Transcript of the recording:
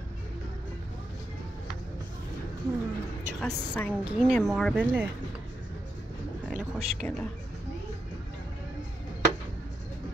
چقدر سنگینه، marble ه، خیلی خوشگله.